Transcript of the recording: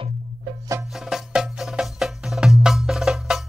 (no speech)